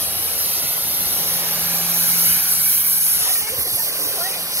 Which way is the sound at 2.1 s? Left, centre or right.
Right.